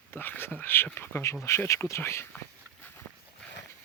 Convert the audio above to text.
Так, зараз ще покажу лошечку трохи.